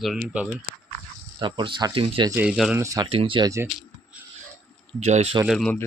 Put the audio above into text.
ধরনের পাবেন। তারপর 60 ইঞ্চি আছে, এই ধরনের 60 ইঞ্চি আছে জয়সওয়ালের মধ্যে।